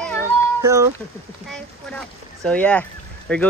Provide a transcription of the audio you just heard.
Hello. Hey, what up? So yeah, we're going.